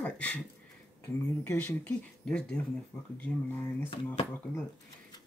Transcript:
Communication is key. There's definitely a fucking Gemini in this motherfucker. Look.